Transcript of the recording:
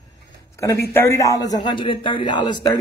It's going to be $30, $130,